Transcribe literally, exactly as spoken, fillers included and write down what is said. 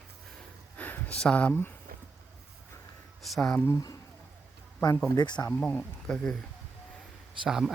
สาม สาม บ้านผมเรียกสามม่องก็คือ สาม